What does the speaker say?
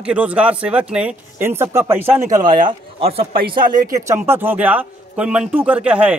के रोजगार सेवक ने इन सब का पैसा निकलवाया और सब पैसा लेके चंपत हो गया। कोई मंटू करके है।